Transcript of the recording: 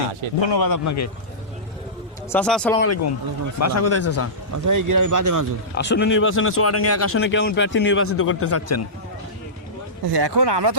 ধন্যবাদ আপনাকে। চাচা আসসালামু আলাইকুম। বাসা কোথায় চাচা? এই গ্রামে বাদে মাঝে। আসন্ন নির্বাচনে চুয়াডাঙ্গা এক আসনে কেমন প্রার্থী নির্বাচিত করতে চাচ্ছেন? এখন আমরা তো।